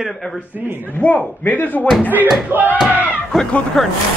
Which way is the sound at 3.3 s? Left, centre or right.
Centre.